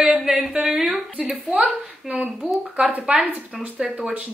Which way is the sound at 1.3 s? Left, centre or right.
Right.